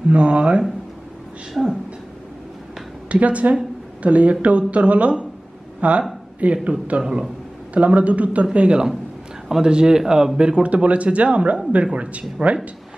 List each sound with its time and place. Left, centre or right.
0.1 s speech: right
1.5 s speech: centre
3.1 s speech: right
7.0 s a man's voice: centre
7.7 s speech: right
8.5 s a man's voice: right
10.4 s speech: right